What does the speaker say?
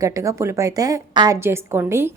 తగ్గట్టుగా పులుపు అయితే యాడ్ చేసుకోండి.